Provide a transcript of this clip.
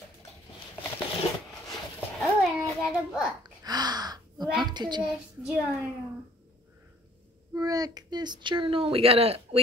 Oh, and I got a book. A book, did you? Wreck this journal. Wreck this journal. We